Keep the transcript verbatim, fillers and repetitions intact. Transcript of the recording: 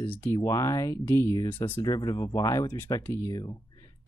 Is dy du, so that's the derivative of y with respect to u.